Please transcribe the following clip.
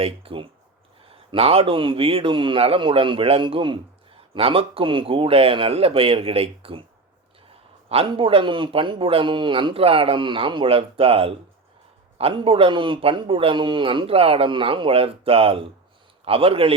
கிடைக்கும். நாடும் வீடும் நலமுடன் விளங்கும். நமக்கும் கூட நல்ல பெயர் கிடைக்கும். அன்புடனும் பண்புடனும் அன்றாடம் நாம் வளர்த்தால், அன்புடனும் பண்புடனும் அன்றாடம் நாம் வளர்த்தால் அவர்களின்.